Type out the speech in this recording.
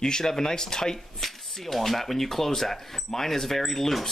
You should have a nice tight seal on that when you close that. Mine is very loose.